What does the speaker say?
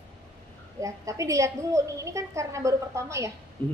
Ya, tapi dilihat dulu nih, ini kan karena baru pertama ya.